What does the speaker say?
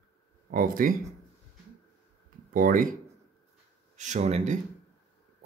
of the body shown in the